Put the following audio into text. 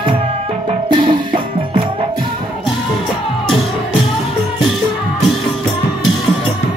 (no speech)